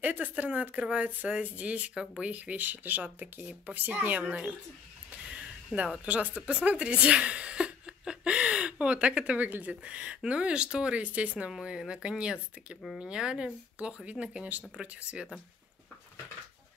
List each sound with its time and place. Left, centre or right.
0.0 s speech: right
5.8 s speech: centre